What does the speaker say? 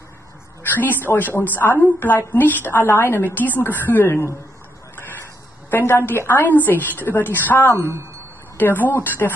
Schließt euch uns an, bleibt nicht alleine mit diesen Gefühlen. Wenn dann die Einsicht über die Scham, der Wut, der